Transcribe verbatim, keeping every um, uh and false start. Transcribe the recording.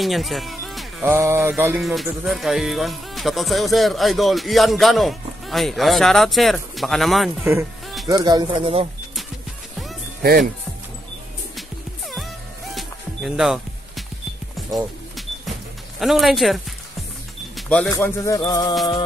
Yan, sir? Ah, galing norte to, sir, kay Kwan. Shout out sa iyo, sir, Idol Ian Gano. Yan. Ay, ah, shout out, sir. Baka naman. Sir, galing sa kanya, no? Hen. Ganda oh. Oh. Anong line, sir? Bale, kwan siya, sir. Ah...